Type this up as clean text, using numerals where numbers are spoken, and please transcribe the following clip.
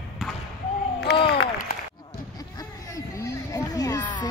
Oh. And here's